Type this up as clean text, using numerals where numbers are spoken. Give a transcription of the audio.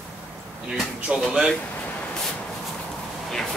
And you can control the leg. And you're